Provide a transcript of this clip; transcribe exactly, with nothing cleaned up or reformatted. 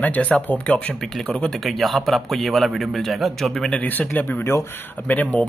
जैसे आप होम के ऑप्शन पे क्लिक करोगे, देखो यहाँ पर आपको ये वाला वीडियो मिल जाएगा जो अभी मैंने रिसेंटली अभी वीडियो मेरे मोबाइल।